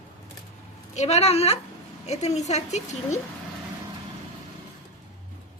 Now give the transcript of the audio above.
এবার আমরা এতে মিশাচ্ছি চিনি।